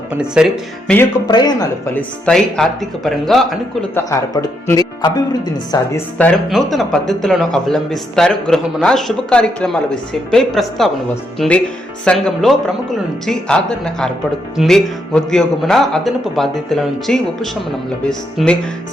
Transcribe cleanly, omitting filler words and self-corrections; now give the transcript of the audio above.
తప్పనిసరి. మీ యొక్క ప్రయాణాలు ఫలిస్తాయి. ఆర్థిక పరంగా అనుకూలత ఏర్పడుతుంది. అభివృద్ధిని సాధిస్తారు. నూతన పద్ధతులను అవలంబిస్తారు. గృహమున శుభ కార్యక్రమాల విషయంపై ప్రస్తావన వస్తుంది. సంఘంలో ప్రముఖుల నుంచి ఆదరణ ఏర్పడుతుంది. ఉద్యోగమున అదనపు బాధ్యతల నుంచి ఉపశమనం లభిస్తుంది.